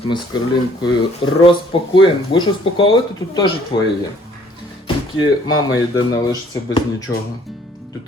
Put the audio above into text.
Ми з Каролінкою розпакуємо. Будеш розпаковувати, тут теж твоє є. Тільки мама єдина лишиться без нічого. Тут.